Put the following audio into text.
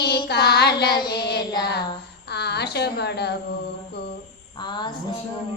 కాళ్ళవేళ ఆశపడబోకు. ఆశ.